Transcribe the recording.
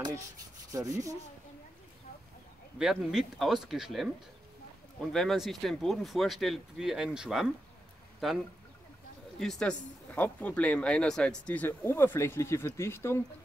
Zerrieben, werden mit ausgeschlämmt. Und wenn man sich den Boden vorstellt wie einen Schwamm, dann ist das Hauptproblem einerseits diese oberflächliche Verdichtung.